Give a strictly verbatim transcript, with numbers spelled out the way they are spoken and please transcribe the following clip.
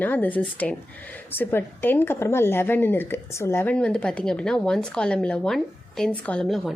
This is ten. So இப்போ டென்க்கு அப்புறமா லெவன்னு இருக்குது. ஸோ லெவன் வந்து பார்த்திங்க அப்படின்னா ஒன்ஸ் காலமில் ஒன், டென்ஸ் காலமில் ஒன்.